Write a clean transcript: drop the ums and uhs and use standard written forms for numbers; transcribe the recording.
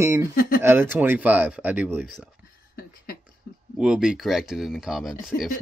out of 25. I do believe so. Okay. We'll be corrected in the comments if